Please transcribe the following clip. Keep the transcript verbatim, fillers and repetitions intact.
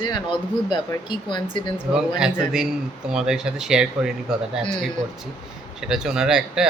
অদ্ভুত ব্যাপার, কি কোইন্সিডেন্স এবং ভগবানই জানে। এতদিন তোমাদের সাথে শেয়ার করিনি কথাটা, আজকে হুম। করছি। সেটা হচ্ছে ওনারা একটা।